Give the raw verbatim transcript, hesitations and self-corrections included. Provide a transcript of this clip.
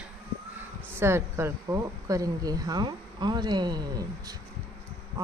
Circle को करेंगे हम ऑरेंज।